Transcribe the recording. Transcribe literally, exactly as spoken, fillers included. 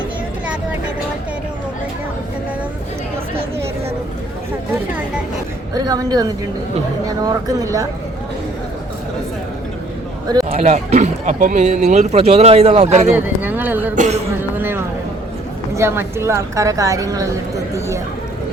ജീവിതത്തിൽ ആദ്യമായിട്ട് ഇതുപോലത്തെ ഒരു മൊമെന്റ് കിട്ടുന്നതും സ്റ്റേജിൽ വരുന്നതും സന്തോഷമുണ്ട്. ഒരു കമൻറ്റ് വന്നിട്ടുണ്ട്, ഞാൻ ഓർക്കുന്നില്ല. ഒരു അല്ല, അപ്പം ഈ നിങ്ങളൊരു പ്രചോദനമായി എന്നുള്ള ആൾക്കാരൊക്കെ. അതെ അതെ, ഞങ്ങളെല്ലാവർക്കും ഒരു പ്രചോദനമാണ്. എന്നുവെച്ചാൽ മറ്റുള്ള ആൾക്കാരെ കാര്യങ്ങളെല്ലാം എത്തിക്കുക.